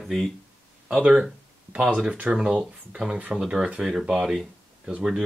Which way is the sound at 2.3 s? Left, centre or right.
Centre.